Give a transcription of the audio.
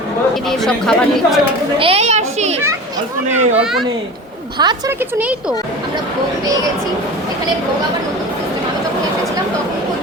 দিয়ে সব খাবার নিচ্ছে। এই আসি। অল্প নেই, অল্প নেই। ভাত ছাড়া কিছু নেই তো। আমরা ভোগ পেয়ে গেছি। এখানে ভোগ আবার নতুন সিস্টেম। আমি যখন এসেছিলাম তখন খুব।